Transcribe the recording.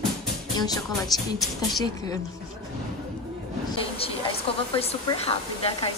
E um chocolate quente que tá chegando. Gente, a escova foi super rápida, a Kai.